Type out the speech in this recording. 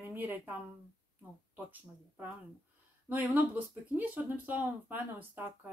Не міряй там, ну, точно є, правильно? Ну і воно було спокійніше, одним словом, в мене ось так.